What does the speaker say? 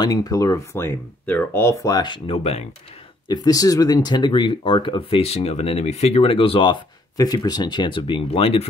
Blinding Pillar of Flame. They're all flash, no bang. If this is within 10-degree arc of facing of an enemy figure when it goes off, 50% chance of being blinded.